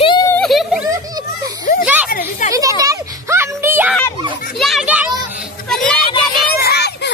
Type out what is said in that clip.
Guys, ini channel Hamdian. Ya guys, like ya guys.